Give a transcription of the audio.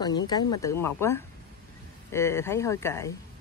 Còn những cái mà tự mọc á thì thấy hơi kệ.